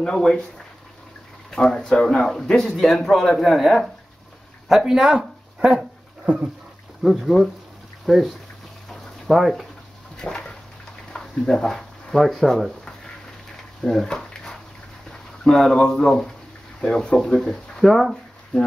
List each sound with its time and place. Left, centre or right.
0.0 s speech: centre
1.5 s speech: centre
7.0 s speech: centre
8.9 s a sound: centre
10.1 s a sound: centre
11.1 s speech: centre
12.1 s speech: centre
13.8 s a sound: centre
15.0 s speech: centre